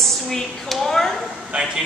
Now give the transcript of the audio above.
Sweet corn. 19.